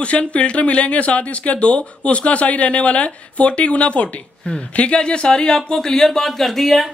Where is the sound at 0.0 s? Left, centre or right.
Left.